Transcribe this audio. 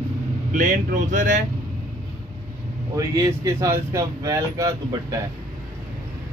Plane trouser है और ये इसके साथ इसका वेल का दुपट्टा है।